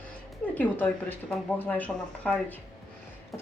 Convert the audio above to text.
Ну, які готові пиріжки, там Бог знає, що напхають.